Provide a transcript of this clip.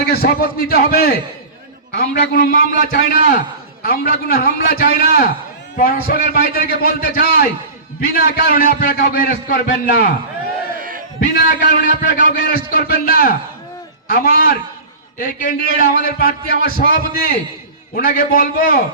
শপথ নিতে হবে। আমরা কোনো মামলা চাই না, আমরা কোনো হামলা চাই না। প্রশাসনের ভাইদেরকে বলতে চাই, বিনা কারণে আপনারা কাউকে অ্যারেস্ট করবেন না, বিনা কারণে আপনারা কাউকে অ্যারেস্ট করবেন না। আমার এই ক্যান্ডিডেট, আমাদের প্রার্থী, আমার সভাপতি, ওনাকে বলবো।